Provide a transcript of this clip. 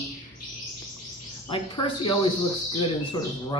Like Percy always looks good in sort of